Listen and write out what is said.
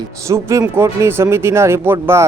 Supreme કોર્ટની સમિતિના report બાદ.